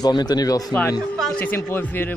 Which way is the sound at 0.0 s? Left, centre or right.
Left.